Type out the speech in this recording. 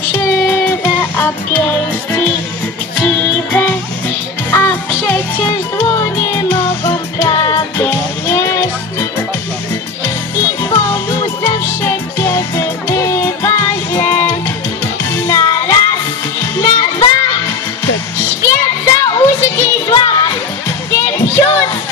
Krzywe, a pięści chciwe, a przecież dłonie mogą prawdę nieść i pomóc zawsze, kiedy bywa źle. Na raz, na dwa, świat za uszy dziś złap, gdy przód.